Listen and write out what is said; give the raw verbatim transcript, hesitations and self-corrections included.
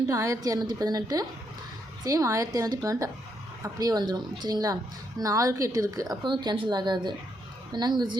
ஆயிரத்தி இரநூத்தி பதினெட்டு சேம் ஆயிரத்தி இரநூத்தி பதினெட்டு அப்படியே வந்துடும், சரிங்களா? நாலுக்கு எட்டு இருக்குது, அப்போ கேன்சல் ஆகாது. இப்போ நாங்கள்.